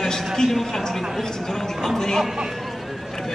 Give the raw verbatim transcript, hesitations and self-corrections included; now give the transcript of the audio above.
Kilo gaat er in de ochtend door al die handen heen.